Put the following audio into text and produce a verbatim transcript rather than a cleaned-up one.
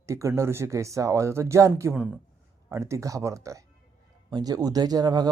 तिकडनं ऋषिकेशचा आवाज होतो जानकी म्हणून आणि ती घाबरत आहे. म्हणजे उद्याच्या भागा.